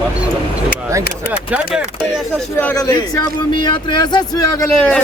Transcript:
Thank you sir. ಯಶಸ್ವಿ ಆಗಲಿ. ದೀಕ್ಷಾಭೂಮಿ ಯಾತ್ರೆ ಯಶಸ್ವಿ ಆಗಲಿ.